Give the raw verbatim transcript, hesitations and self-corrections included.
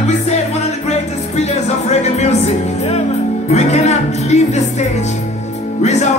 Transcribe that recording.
We said one of the greatest pillars of reggae music. We cannot leave the stage without.